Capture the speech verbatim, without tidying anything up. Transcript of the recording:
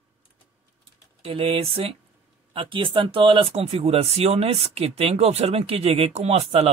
L S. Aquí están todas las configuraciones que tengo. Observen que llegué como hasta la